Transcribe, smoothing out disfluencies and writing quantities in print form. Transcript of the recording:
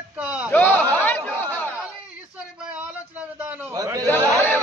ఈశ్వరిబాయి ఆలోచన విధానం.